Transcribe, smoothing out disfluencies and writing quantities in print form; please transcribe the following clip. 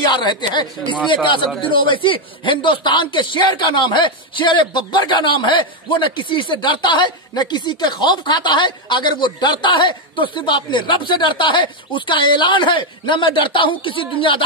तैयार रहते हैं। इसलिए क्या असदुद्दीन ओवैसी हिंदुस्तान के शेर का नाम है, शेर बब्बर का नाम है। वो न किसी से डरता है, न किसी के खौफ खाता है। अगर वो डरता है तो सिर्फ अपने रब से डरता है। उसका ऐलान है, न मैं डरता हूँ किसी दुनियादार।